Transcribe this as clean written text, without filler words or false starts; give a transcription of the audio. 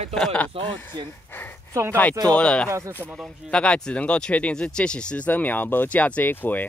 太多了，有时候捡太多了啦，是什么东西？大概只能够确定是这是实生苗，无嫁接过。